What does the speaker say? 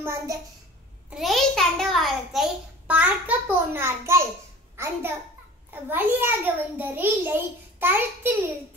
அந்த ரயில் தண்டவாளத்தை பார்க்க போனார்கள். அந்த வழியாக வந்த ரயிலை தடுத்து நிறுத்தி.